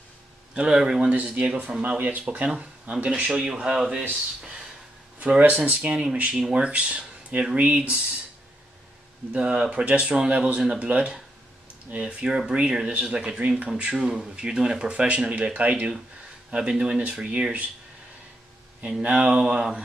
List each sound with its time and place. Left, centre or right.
0.6 s speech: centre
1.0 s speech: right
5.4 s speech: right
9.3 s speech: right
16.5 s speech: centre
18.8 s speech: right